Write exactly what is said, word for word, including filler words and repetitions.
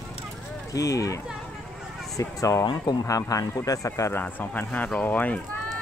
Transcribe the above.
ที่ สิบสอง กุมภาพันธ์ พุทธศักราช สองพันห้าร้อย